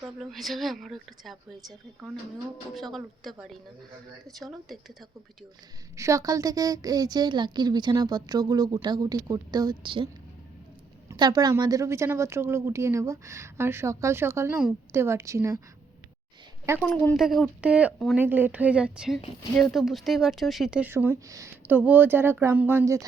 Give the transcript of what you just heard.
Problem হয়ে যাবে, আমারও একটু চাপ হয়ে যাবে, কারণ আমিও খুব সকাল উঠতে পারি না। তো চলো দেখতে থাকো ভিডিওটা। সকাল থেকে এই যে লাকির বিছানাপত্রগুলো গুটাগুটি করতে হচ্ছে, তারপর আমাদেরও বিছানাপত্রগুলো গুটিয়ে নেব। আর সকাল সকাল না উঠতে পারছি না, এখন ঘুম থেকে উঠতে অনেক লেট হয়ে যাচ্ছে, যেহেতু বুঝতেই পারছো শীতের সময়। তবুও যারা গ্রামগঞ্জে